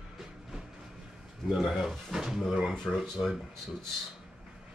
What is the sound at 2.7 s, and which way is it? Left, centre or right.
Speech, centre.